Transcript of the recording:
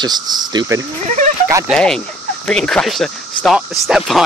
Just stupid. God dang. Freaking crush the step on.